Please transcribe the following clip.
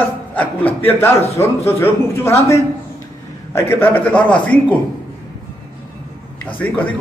Con las piedras, claro, si son mucho grandes, hay que empezar a meter los aros a 5. A 5, a 5.